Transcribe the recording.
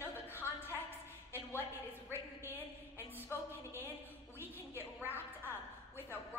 Know the context and what it is written in and spoken in, we can get wrapped up with a